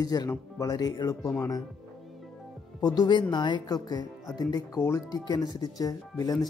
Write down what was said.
പരിചരണം വളരെ എളുപ്പമാണ്. പൊതുവെ നായ്ക്കൾക്ക് അതിന്റെ ക്വാളിറ്റിക്കനുസരിച്ച് വില.